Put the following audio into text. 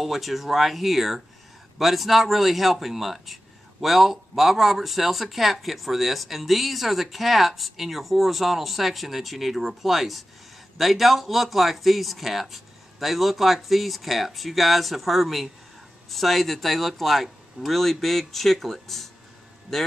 Which is right here, but it's not really helping much. Well, Bob Roberts sells a cap kit for this, and these are the caps in your horizontal section that you need to replace. They don't look like these caps. They look like these caps. You guys have heard me say that they look like really big chiclets.